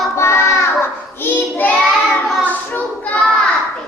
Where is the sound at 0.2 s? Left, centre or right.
Left.